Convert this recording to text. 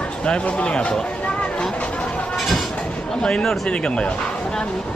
Nay, pabili nga po. Ha? Minor, sinigang kayo? Marami.